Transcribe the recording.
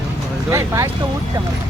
નહીં, બાઈક તો હું જ છે મારે.